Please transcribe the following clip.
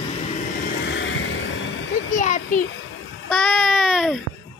Happy.